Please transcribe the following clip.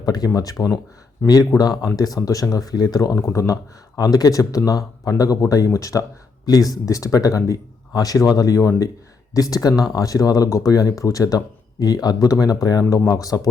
ఎప్పటికీ మర్చిపోను. మీరు కూడా అంతే సంతోషంగా ఫీల్ అవుతారు అనుకుంటున్నా. అందుకే చెప్తున్నా, పండగ పూట ఈ ముచ్చట. ప్లీజ్ దిష్టి పెట్టకండి, ఆశీర్వాదాలు ఇవ్వండి. దిష్టి కన్నా ఆశీర్వాదాలు గొప్పవి అని ప్రూవ్ చేద్దాం. ఈ అద్భుతమైన ప్రయాణంలో మాకు సపోర్ట్.